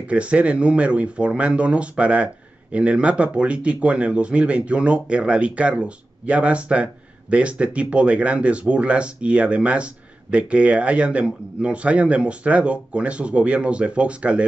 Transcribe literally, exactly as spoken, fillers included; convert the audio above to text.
Crecer en número informándonos para en el mapa político en el dos mil veintiuno erradicarlos. Ya basta de este tipo de grandes burlas y además de que hayan de, nos hayan demostrado con esos gobiernos de Fox, Calderón,